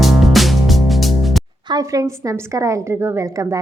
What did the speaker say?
Hi friends, ನಮಸ್ಕಾರ ಎಲ್ರಿಗೂ. Welcome back.